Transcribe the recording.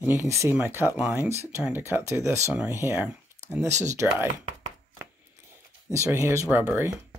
And you can see my cut lines, trying to cut through this one right here. And this is dry. This right here is rubbery.